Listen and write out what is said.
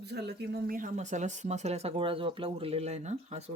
झालं की मग मी हा मसाल्याचा गोळा जो आपला उरलेला आहे ना, हा.